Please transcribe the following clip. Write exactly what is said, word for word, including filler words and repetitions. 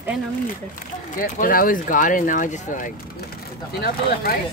Eh, no, me neither. Because I always got it, now I just feel like. You know the fries?